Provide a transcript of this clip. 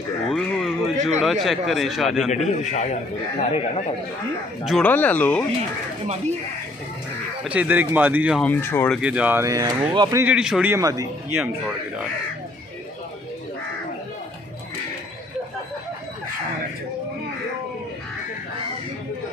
ओए जोड़ा चेक करें शाहजहां, जोड़ा ले लो। अच्छा इधर एक मादी जो हम छोड़ के जा रहे हैं, वो अपनी जड़ी छोड़ी है मादी, ये हम छोड़ के जा रहे हैं।